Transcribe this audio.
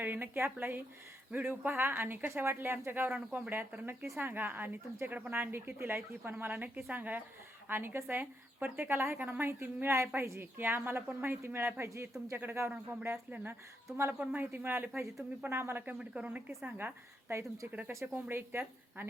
नक्की आपलाही व्हिडिओ पहा आणि कशा वाटल्या आमच्या गावरान कोंबड्या तर नक्की सांगा. आणि तुमच्याकडे पण अंडी कितीला आहेत ही पण मला नक्की सांगा. आणि कसं आहे, प्रत्येकाला आहे का ना माहिती मिळाय पाहिजे की आम्हाला पण माहिती मिळाय पाहिजे. तुमच्याकडे गावरान कोंबड्या असल्या ना तुम्हाला पण माहिती मिळाली पाहिजे. तुम्ही पण आम्हाला कमेंट करून नक्की सांगा ताई तुमच्याकडे कसे कोंबड्या विकतात आणि.